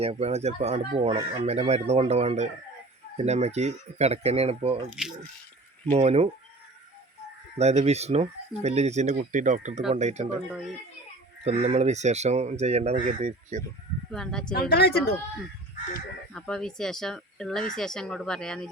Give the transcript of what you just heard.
അപ്പോൾ ചിലപ്പോൾ അങ്ങോട്ട് പോകണം, അമ്മേന്റെ മരുന്ന് കൊണ്ടുപോകാണ്ട്. പിന്നെ അമ്മയ്ക്ക് കിടക്ക് തന്നെയാണ് ഇപ്പോൾ. മോനു, അതായത് വിഷ്ണു, വലിയ ചേച്ചീന്റെ കുട്ടി ഡോക്ടറെ അടുത്ത് കൊണ്ടുപോയിട്ടുണ്ട്. കൊണ്ടുപോയി. അപ്പം നമ്മൾ വിശേഷം ചെയ്യേണ്ടെന്ന് കരുതിയിരിക്കുന്നത്. വേണ്ട. അപ്പോൾ വിശേഷം ഉള്ള വിശേഷം അങ്ങോട്ട് പറയാന്ന്.